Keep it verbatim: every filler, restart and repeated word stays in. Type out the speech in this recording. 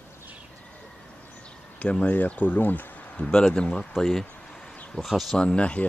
كما يقولون البلد مغطية، وخاصة الناحية.